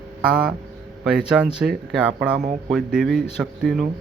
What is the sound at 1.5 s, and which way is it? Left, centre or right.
Speech, centre.